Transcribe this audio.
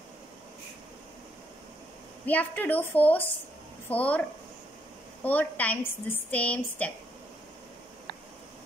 We have to do four times the same step.